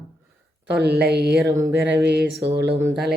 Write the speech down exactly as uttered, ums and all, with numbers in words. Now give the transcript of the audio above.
தொல்லை இரும்பிறவி சூழும் தலை.